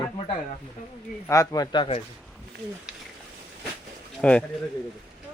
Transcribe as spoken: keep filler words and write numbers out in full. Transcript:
आतमध्ये टाकायचं. होय.